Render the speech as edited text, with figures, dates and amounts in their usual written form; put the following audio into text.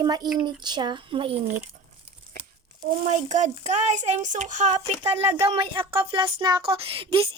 Mainit siya. Mainit. Oh my God, guys! I'm so happy talaga. May Aquaflask na ako. This